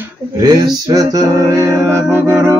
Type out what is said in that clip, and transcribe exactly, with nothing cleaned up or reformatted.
Пресвятая Богородице.